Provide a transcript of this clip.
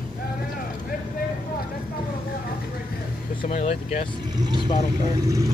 Did somebody light the gas spot on fire?